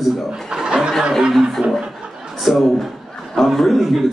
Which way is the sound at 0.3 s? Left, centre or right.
Centre.